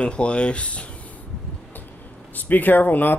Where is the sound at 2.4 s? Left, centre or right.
Left.